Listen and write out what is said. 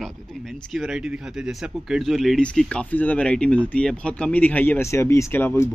Mains की variety दिखाते हैं। जैसे आपको किड्स और लेडीज़ की काफ़ी ज़्यादा वैरायटी मिलती है, बहुत कम ही दिखाई है वैसे अभी, इसके अलावा भी।